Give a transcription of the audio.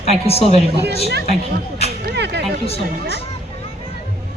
Thank you so very much. Thank you. Thank you so much.